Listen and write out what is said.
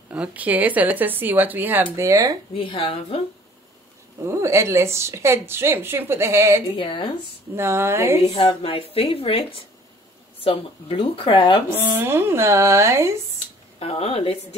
Okay, so let us see what we have there. We have, ooh, headless head shrimp, shrimp with the head. Yes. Nice. Then we have my favorite, some blue crabs. Nice. Oh, let's